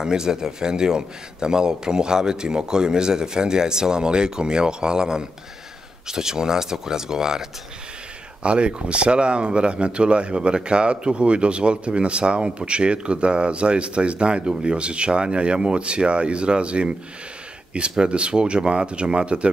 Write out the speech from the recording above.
Mirzet Efendijom, da malo promuhabetimo koju Mirzet Efendija i selam aleikum i evo hvala vam što ćemo u nastavku razgovarati. Alejkum selam ve rahmetullahi ve barakatuhu i dozvolite mi na samom početku da zaista iz najdubljih osjećanja i emocija izrazim ispred svog džemata, džemata.